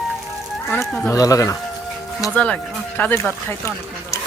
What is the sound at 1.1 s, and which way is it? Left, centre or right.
Speech, left.